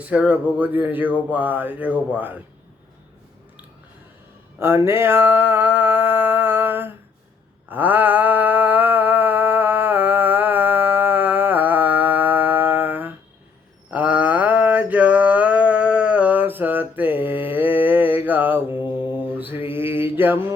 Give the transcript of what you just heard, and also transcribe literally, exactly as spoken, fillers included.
સર્વ ભગવદીઓને જય ગોપાલ, જય ગોપાલ. અને આ આ આજ સતે ગાઉં શ્રી જમુ.